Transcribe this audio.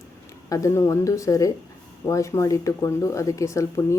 ಅದನ್ನು ಒಂದು ಸರಿ ವಾಶ್ ಮಾಡಿಟ್ಟುಕೊಂಡು ಅದಕ್ಕೆ ಸ್ವಲ್ಪ ನೀರು.